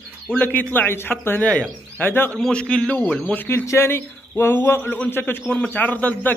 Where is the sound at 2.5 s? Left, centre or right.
Centre.